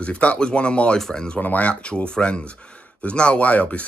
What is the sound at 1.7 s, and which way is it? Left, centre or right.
Speech, centre.